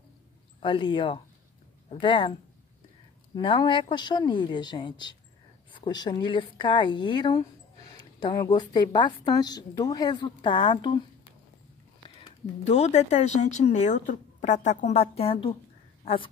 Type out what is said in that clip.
Ali, ó. Tá vendo? Não é cochonilha, gente. As cochonilhas caíram. Então, eu gostei bastante do resultado do detergente neutro para tá combatendo as